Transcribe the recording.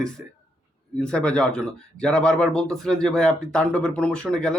দিচ্ছে ইনসাফে যাওয়ার জন্য। যারা বারবার বলতেছিলেন যে ভাই আপনি তাণ্ডবের প্রমোশনে গেলেন।